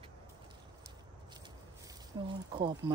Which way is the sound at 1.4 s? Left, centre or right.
Centre.